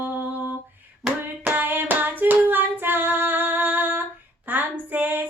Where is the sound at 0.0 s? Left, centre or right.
Right.